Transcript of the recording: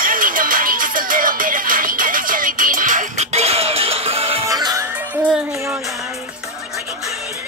Hang on, guys.